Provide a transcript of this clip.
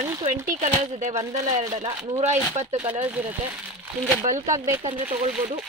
120 colours ಇದೆ, ಒಂದಲ್ಲ ಎರಡಲ್ಲ, 120 ಕಲರ್ಸ್ ಇರುತ್ತೆ. ನಿಮಗೆ ಬಲ್ಕ್ ಆಗಬೇಕಂದ್ರೆ ತೊಗೊಳ್ಬೋದು.